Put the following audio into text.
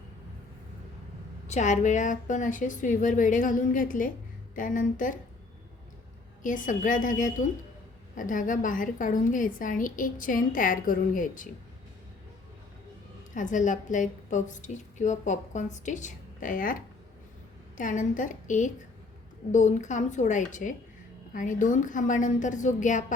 4 वेळा आपण असे सुईवर वेढे घालून घेतले. त्यानंतर या सगळ्या धाग्यातून हा धागा बाहेर काढून घ्यायचा आणि एक चेन तयार करून घ्यायची. हा झाला आपला एक पफ स्टिच किंवा पॉपकॉर्न स्टिच तयार. त्यानंतर 1 2 खांब सोडायचे आणि 2 खांबानंतर जो गॅप